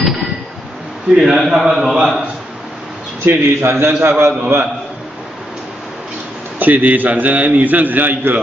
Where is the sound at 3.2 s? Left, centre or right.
Right.